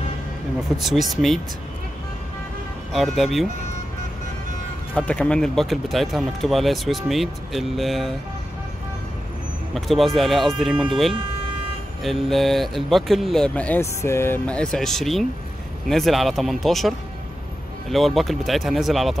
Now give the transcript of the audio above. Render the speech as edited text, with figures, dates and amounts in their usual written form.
المفروض Swiss made RW، حتى كمان ال buckle بتاعتها مكتوب عليها Swiss made، مكتوب قصدي عليها، قصدي Raymond Weil. ال buckle مقاس 20 نازل على 18، اللي هو ال buckle بتاعتها نازل على.